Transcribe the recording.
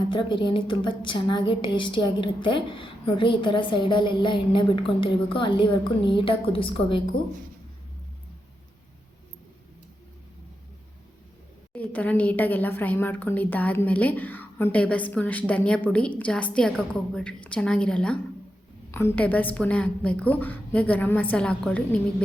ಮಾತ್ರ ಬಿರಿಯಾನಿ ತುಂಬ ಚೆನ್ನಾಗಿ ಟೇಸ್ಟಿಯಾಗಿರುತ್ತೆ. ನೋಡಿರಿ, ಈ ಥರ ಸೈಡಲ್ಲೆಲ್ಲ ಎಣ್ಣೆ ಬಿಟ್ಕೊತಿರ್ಬೇಕು, ಅಲ್ಲಿವರೆಗೂ ನೀಟಾಗಿ ಕುದಿಸ್ಕೋಬೇಕು. ಈ ಥರ ನೀಟಾಗೆಲ್ಲ ಫ್ರೈ ಮಾಡ್ಕೊಂಡಿದ್ದಾದಮೇಲೆ 1 ಟೇಬಲ್ ಸ್ಪೂನಷ್ಟು ಧನಿಯಾ ಪುಡಿ, ಜಾಸ್ತಿ ಹಾಕೋಕೆ ಹೋಗ್ಬೇಡ್ರಿ, ಚೆನ್ನಾಗಿರಲ್ಲ. 1 ಟೇಬಲ್ ಸ್ಪೂನೇ ಹಾಕಬೇಕು. ಹಾಗೆ ಗರಂ ಮಸಾಲ ಹಾಕ್ಕೊಳ್ರಿ ನಿಮಗೆ.